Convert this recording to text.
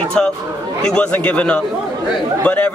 Tough. He wasn't giving up. But every